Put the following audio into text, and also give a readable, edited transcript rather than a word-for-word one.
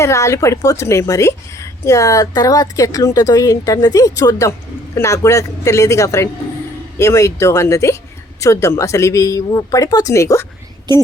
రాలి పడిపోతున్నాయి. మరి తర్వాతకి ఎట్లుంటుందో ఏంటన్నది చూద్దాం. నాకు కూడా తెలియదుగా ఫ్రెండ్ ఏమైద్దో అన్నది చూద్దాం. అసలు ఇవి పడిపోతున్నాయి కింద.